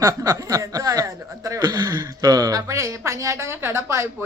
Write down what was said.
എന്തായാലും അത്രേ ഉള്ളൂ. അപ്പോഴേ പനിയായിട്ടങ്ങ് കിടപ്പായി പോയി.